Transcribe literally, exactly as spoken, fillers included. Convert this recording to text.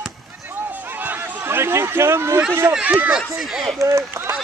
Keep coming, keep up, keep up.